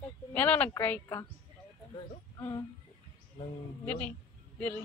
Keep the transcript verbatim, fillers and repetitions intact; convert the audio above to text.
Ngano nag-cry ka? Mm. Diri. Diri.